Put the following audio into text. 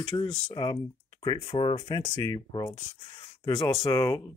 Creatures, great for fantasy worlds. There's also